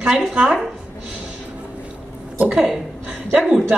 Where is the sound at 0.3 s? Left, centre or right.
Centre.